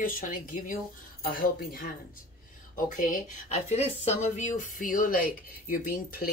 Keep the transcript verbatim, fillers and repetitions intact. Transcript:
Is trying to give you a helping hand. Okay? I feel like some of you feel like you're being played.